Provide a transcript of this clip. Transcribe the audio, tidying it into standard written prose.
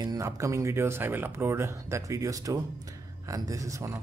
In upcoming videos I will upload that videos too. And this is one of